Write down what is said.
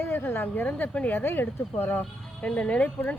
நாம் இறந்த பின் எதை எடுத்து போகிறோம் என்ற நினைப்புடன்.